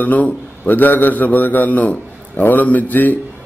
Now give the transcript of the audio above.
ప్రజాకర్షణ పథకాలను అవలంబించి.